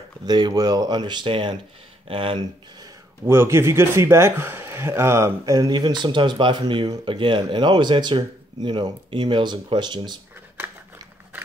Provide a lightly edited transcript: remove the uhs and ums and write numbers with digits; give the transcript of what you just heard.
They will understand and will give you good feedback, and even sometimes buy from you again, and always answer, you know, emails and questions.